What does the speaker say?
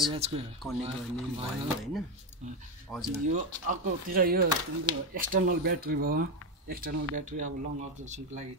Connect गर्ने भयो होइन। हजुर। यो अर्कोतिर यो तिम्रो एक्सटर्नल ब्याट्री भयो। एक्सटर्नल ब्याट्री अब लङ अब्जर्भेसनको लागि।